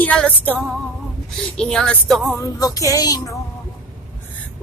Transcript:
Yellowstone, Yellowstone volcano.